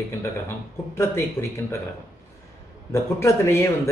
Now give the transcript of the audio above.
குறிக்கின்ற கிரகம், குற்றத்தை குறிக்கின்ற கிரகம். இந்த குற்றத்திலேயே வந்து